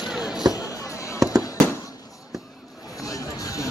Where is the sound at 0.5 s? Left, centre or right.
Left.